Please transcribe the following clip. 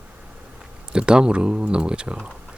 다음으로 넘어가죠.